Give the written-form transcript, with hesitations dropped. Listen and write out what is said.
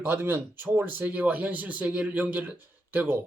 받으면 초월 세계와 현실 세계를 연결되고.